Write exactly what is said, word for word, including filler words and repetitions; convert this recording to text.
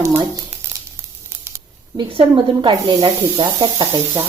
चम्मच. मिक्सरमधून काढलेला ठेचा त्यात टाकायचा.